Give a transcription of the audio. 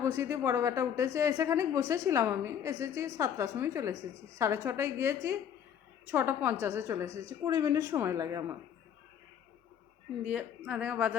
বসিয়ে দিয়ে বড় বেটা উঠেছে, এসে খানিক বসেছিলাম আমি। এসেছি 7টার সময় চলে এসেছি, 6:30টায় গিয়েছি, 6:50-এ চলে এসেছি, 20 মিনিট সময় লাগে আমার। দিয়ে বাজার।